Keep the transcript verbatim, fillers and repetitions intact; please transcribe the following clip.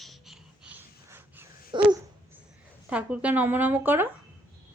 ঠাকুরকে নম নম করো।